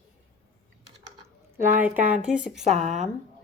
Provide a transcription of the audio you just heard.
รายการที่ 13